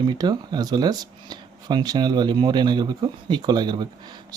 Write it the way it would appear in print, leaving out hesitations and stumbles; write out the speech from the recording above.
Limit as well as functional value ಮೂರು ಏನಾಗಿರಬೇಕು? Equal ಆಗಿರಬೇಕು.